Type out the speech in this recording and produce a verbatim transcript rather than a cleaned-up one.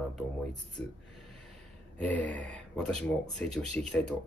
と思いつつ、えー、私も成長していきたいと。